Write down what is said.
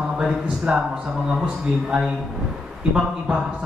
Mga balik Islam o sa mga Muslim ay ibang-iba.